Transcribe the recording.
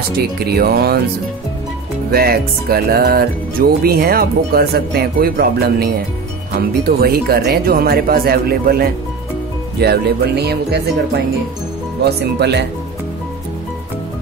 Plastic crayons, wax colour, जो भी हैं आप वो कर सकते हैं, कोई प्रॉब्लम नहीं है। हम भी तो वही कर रहे हैं जो हमारे पास अवेलेबल है, जो अवेलेबल नहीं है वो कैसे कर पाएंगे? बहुत सिंपल है।